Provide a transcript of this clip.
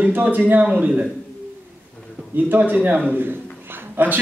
Din toate neamurile. Din toate neamurile.